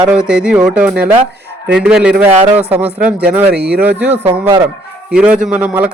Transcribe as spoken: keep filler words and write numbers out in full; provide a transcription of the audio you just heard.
ఆరవ తేదీ ఒకటవ నెల రెండు వేల ఇరవై ఆరవ సంవత్సరం జనవరి. ఈరోజు సోమవారం. ఈరోజు మనం.